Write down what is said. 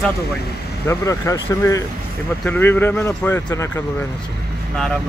Zadovoljni. Dobro, kažite mi, imate li vi vremena pojedete nekad lubenicu? Naravno.